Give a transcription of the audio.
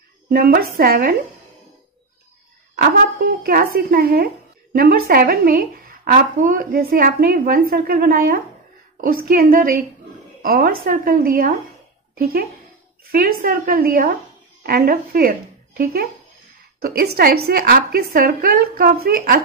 Number 7, अब आपको क्या सीखना है, नंबर 7 में आप जैसे आपने 1 सर्कल बनाया, उसके अंदर एक और सर्कल दिया, ठीक है, फिर सर्कल दिया एंड फिर, ठीक है। तो इस टाइप से आपके सर्कल काफी